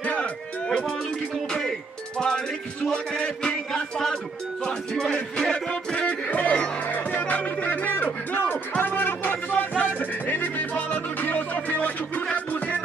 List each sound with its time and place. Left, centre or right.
0.0 s music: left
2.1 s music: centre
3.7 s a sound: centre
4.6 s music: centre